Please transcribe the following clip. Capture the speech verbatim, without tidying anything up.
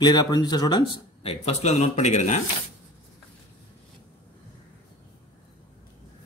கிளியராக புரிஞ்சுச்சா students? Right, ஃபர்ஸ்ட்ல வந்து நோட் பண்ணிக்கிறேங்க.